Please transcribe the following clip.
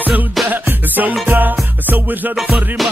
Sawda, Sawda, sawirada fariimaha.